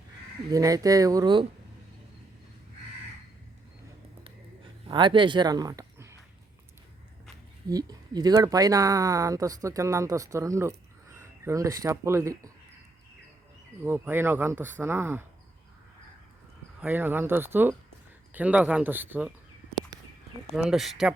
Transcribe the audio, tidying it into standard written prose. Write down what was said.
దీనైతే ఎవరు ఆపేసారనమాట. ఇది కూడా పైన అంతస్తు కింద అంతస్తు రెండు స్టెప్పులు ఇది. ఓ పైన ఒక అంతస్తునా, పైన ఒక అంతస్తు, కింద ఒక అంతస్తు, రెండు స్టెప్.